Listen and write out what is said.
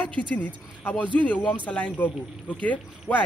Treating it, I was doing a warm saline gargle, okay? While